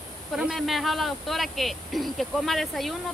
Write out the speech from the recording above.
Pero me ha dejado la doctora que coma desayuno.